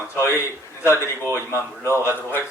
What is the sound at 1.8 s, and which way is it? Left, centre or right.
Speech, left.